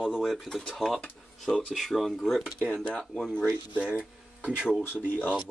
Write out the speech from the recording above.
All the way up to the top, so it's a strong grip, and that one right there controls the